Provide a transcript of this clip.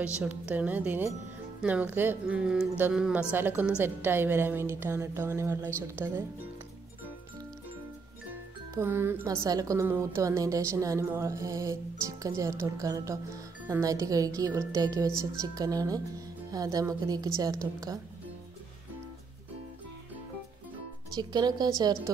ഒഴിച്ചു കൊടുത്താണ്. ഇതിന് നമുക്ക് ഇതൊന്ന് മസാലയൊക്കെ ഒന്ന് സെറ്റായി വരാൻ വേണ്ടിയിട്ടാണ് കേട്ടോ അങ്ങനെ വെള്ളം ഒഴിച്ചു കൊടുത്തത്. അപ്പം മസാലയൊക്കെ ഒന്ന് മൂത്ത് വന്നതിന് ശേഷം ഞാൻ ചിക്കൻ ചേർത്ത് കൊടുക്കുകയാണ് കേട്ടോ. നന്നായിട്ട് കഴുകി വൃത്തിയാക്കി വെച്ച ചിക്കനാണ്, അത് നമുക്ക് ഇതിലേക്ക് ചേർത്ത് കൊടുക്കാം. ചിക്കനൊക്കെ ചേർത്ത്.